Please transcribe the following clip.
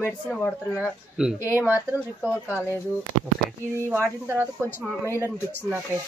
Medicine వాడుతున్నా, ఏ మాత్రం recover కాలేదు. ఇది వాడిన తర్వాత కొంచెం మేలు అనిపించింది నాకైతే.